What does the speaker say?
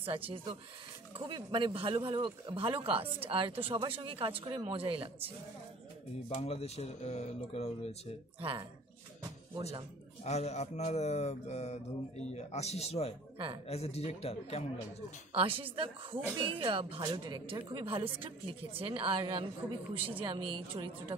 আছে, তো খুবই মানে ভালো ভালো ভালো কাস্ট, আর তো সবার সঙ্গে কাজ করে মজাই লাগছে। এই বাংলাদেশের লোকেরাও রয়েছে। হ্যাঁ, বললাম। আর আপনার ধরুন এই আশিস রয়, হ্যাঁ, as a director কেমন লাগছে? আশিস দা খুবই ভালো ডিরেক্টর, খুবই ভালো স্ক্রিপ্ট লিখেছেন, আর আমি খুবই খুশি যে আমি এই চরিত্রটা।